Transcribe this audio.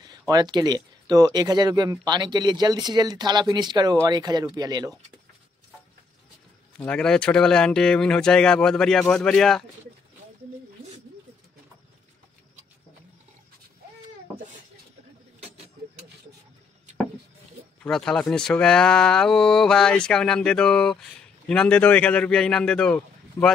औरत के लिए। तो 1000 रुपया पाने के लिए जल्दी से जल्दी थाला फिनिश करो और 1000 रुपया ले लो। लग रहा है छोटे वाले आंटी विन हो जाएगा। बहुत बढ़िया, बहुत बढ़िया। पूरा थाला फिनिश हो गया। ओ भाई, इसका इनाम दे दो, इनाम दे दो, 1000 रुपया इनाम दे दो। बहुत।